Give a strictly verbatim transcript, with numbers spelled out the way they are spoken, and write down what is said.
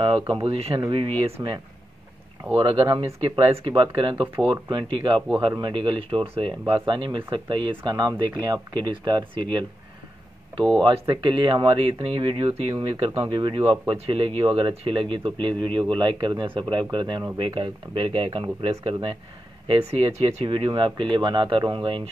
Composition हुई हुई है इसमें। और अगर हम इसके प्राइस की बात करें तो फोर ट्वेंटी का आपको हर मेडिकल स्टोर से बआसानी मिल सकता है। ये इसका नाम देख लें आप, kid star serial. तो आज तक के लिए हमारी इतनी ही वीडियो थी। उम्मीद करता हूँ कि वीडियो आपको अच्छी लगी हो। अगर अच्छी लगी तो प्लीज़ वीडियो को लाइक कर दें, सब्सक्राइब कर दें और बेल के आइकन को प्रेस कर दें। ऐसी अच्छी अच्छी वीडियो मैं आपके लिए बनाता रहूँगा।